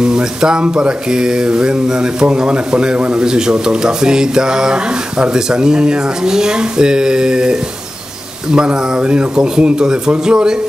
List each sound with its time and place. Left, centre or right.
0.0 s speech: centre